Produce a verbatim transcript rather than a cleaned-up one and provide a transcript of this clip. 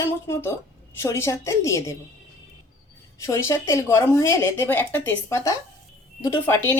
চামচ মতো সরিষার তেল দিয়ে দেব। সরিষার তেল গরম হয়ে এলে দেবো একটা তেজপাতা, দুটো ফাটিয়ে।